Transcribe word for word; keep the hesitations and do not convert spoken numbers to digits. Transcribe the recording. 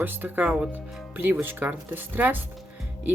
Ось така от плівочка антистрес. І